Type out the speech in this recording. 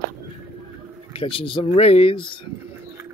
Catching some rays.